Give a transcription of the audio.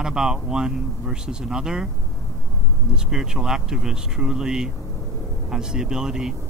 About one versus another. The spiritual activist truly has the ability.